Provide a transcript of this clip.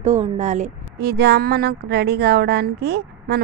ఉండాలి. ఈ జామ్ మనకు రెడీ కావడానికి మనం.